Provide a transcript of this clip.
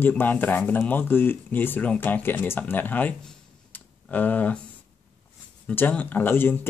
យើងបានតារាងប៉ុណ្ណឹងមកគឺងាយស្រួលក្នុងការគណនា subnet ហើយ។អញ្ចឹងឥឡូវយើង។